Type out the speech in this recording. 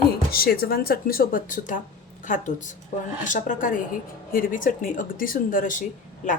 ही Schezwan चटणीसोबत सुद्धा खातोच, पण अशा प्रकारे ही हिरवी चटणी अगदी सुंदर अशी लागते.